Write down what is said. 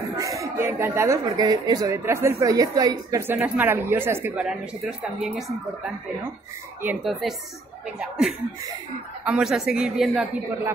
Y encantados porque eso, detrás del proyecto hay personas maravillosas que para nosotros también es importante, ¿no? Y entonces, venga, vamos a seguir viendo aquí por la